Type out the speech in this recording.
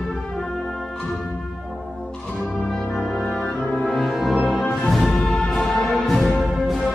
(no speech)